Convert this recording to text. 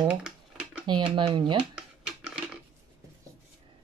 The ammonia.